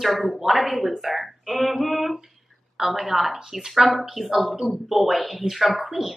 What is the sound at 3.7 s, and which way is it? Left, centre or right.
Speech, centre.